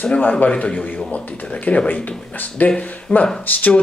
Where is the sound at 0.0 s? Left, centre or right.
Left.